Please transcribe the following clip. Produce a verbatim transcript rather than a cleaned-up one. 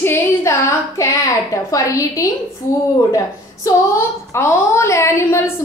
Chase the cat for eating food. So all animals.